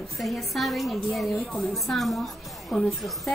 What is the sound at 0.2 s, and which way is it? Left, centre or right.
Speech, centre.